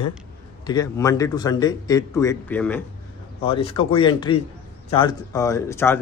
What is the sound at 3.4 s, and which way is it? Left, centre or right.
Speech, centre.